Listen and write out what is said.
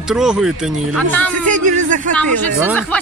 Трогают они или нет? Там, Сусідні вже захватили. Там уже все Да? захвачено.